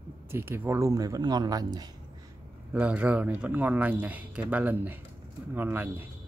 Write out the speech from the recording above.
Thì cái volume này vẫn ngon lành này, LR này vẫn ngon lành này, cái balance này vẫn ngon lành này.